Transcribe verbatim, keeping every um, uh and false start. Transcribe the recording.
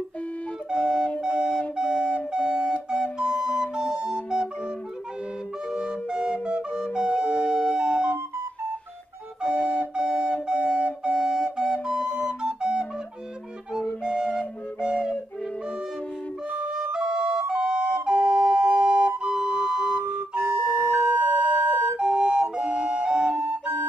(no speech)